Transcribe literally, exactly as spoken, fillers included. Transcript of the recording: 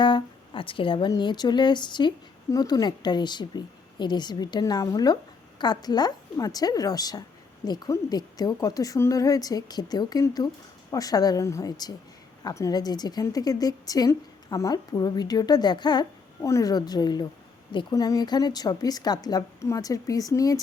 আজকের আবার নিয়ে চলে এসেছি নতুন একটা রেসিপি। এই রেসিপিটার নাম হলো কাতলা মাছের রসা। দেখুন, দেখতেও কত সুন্দর হয়েছে, খেতেও কিন্তু অসাধারণ হয়েছে। আপনারা যে যেখান থেকে দেখছেন আমার পুরো ভিডিওটা দেখার অনুরোধ রইল। দেখুন, আমি এখানে ছ পিস কাতলা মাছের পিস নিয়েছি।